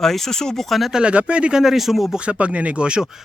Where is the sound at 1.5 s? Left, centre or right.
Centre.